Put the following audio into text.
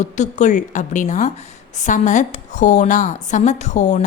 ஒத்துக்கொள் அப்படின்னா சமத் ஹோனா, சமத் ஹோனா.